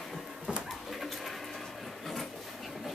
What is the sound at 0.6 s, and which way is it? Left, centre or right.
Dog, centre.